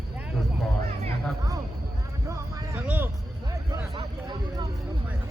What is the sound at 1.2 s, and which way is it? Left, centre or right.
Music, centre.